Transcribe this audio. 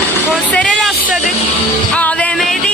Konsere rastladık. AVM'de.